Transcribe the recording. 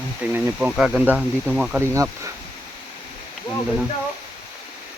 Tingnan niyo po ang kagandahan dito, mga kalingap. Ganda na.